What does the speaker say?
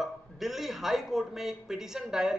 Delhi high court में एक petition दायर।